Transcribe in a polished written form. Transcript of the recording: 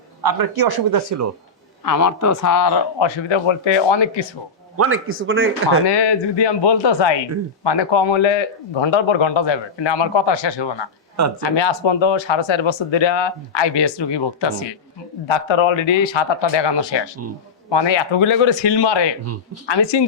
আপনার কি অসুবিধা ছিল? আমার তো স্যার অসুবিধা বলতে অনেক কিছু। অনেক কিছু মানে? মানে যদি আমি বলতে চাই, মানে কম হলে ঘন্টার পর ঘন্টা যাবে, কিন্তু আমার কথা শেষ হবে না। আমি আজ পর্যন্ত 4.5 বছর ধরে আইবিএস রোগী ভুগতাছি। ডাক্তার অলরেডি 7-8টা দেখানো শেষ। মানে এতগুলো করে সিল মারে, আমি চিন্তা।